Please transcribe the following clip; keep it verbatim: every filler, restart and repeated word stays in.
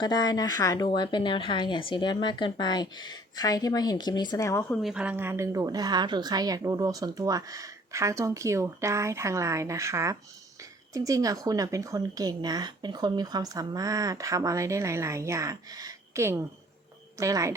ก็ได้นะคะ ดูไว้เป็นแนวทางอย่าซีเรียสมากเกินไป ใครที่มาเห็นคลิปนี้แสดงว่าคุณมีพลังงานดึงดูดนะคะ หรือใครอยากดูดวงส่วนตัว ทักจองคิวได้ทางไลน์นะคะ จริงๆอ่ะคุณอ่ะเป็นคนเก่งนะ เป็นคนมีความสามารถทำอะไรได้หลาย ๆ อย่าง เก่ง หลาย ๆ